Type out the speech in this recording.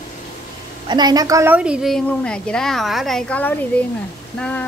Ở đây nó có lối đi riêng luôn nè, chị thấy không? Ở đây có lối đi riêng nè. Nó.